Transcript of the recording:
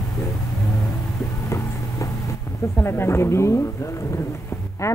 Ça, c'est ma Geli.